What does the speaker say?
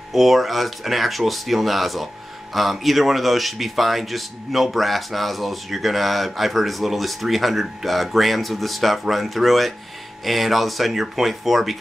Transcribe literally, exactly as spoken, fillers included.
or a, an actual steel nozzle. Um, either one of those should be fine, just no brass nozzles. You're gonna, I've heard as little as three hundred uh, grams of the stuff run through it, and all of a sudden your point four becomes